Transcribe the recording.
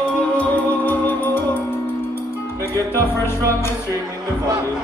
Me get a fresh from the stream in the valley.